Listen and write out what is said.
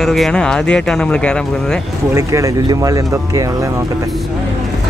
കയറുകയാണ്. ആദ്യമായിട്ടാണ് നമ്മൾ കയറാൻ പോകുന്നത്. പൊളിക്കേള് ലുലുമാളിൽ എന്തൊക്കെയാണുള്ളത് നോക്കട്ടെ.